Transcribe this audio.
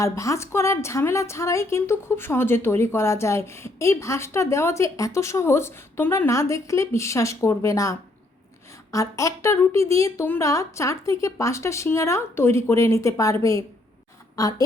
আর ভাজ করার ঝামেলা ছাড়াই কিন্তু খুব সহজে তৈরি করা যায়। এই ভাঁজটা দেওয়া যে এত সহজ, তোমরা না দেখলে বিশ্বাস করবে না। আর একটা রুটি দিয়ে তোমরা 4 থেকে 5টা সিঙ্গারা তৈরি করে নিতে পারবে। আর।